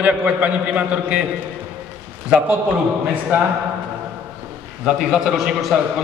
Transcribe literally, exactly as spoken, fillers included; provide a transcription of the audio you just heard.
Poďakovať pani primátorke za podporu mesta, za tých dvadsať ročníkov, čo sa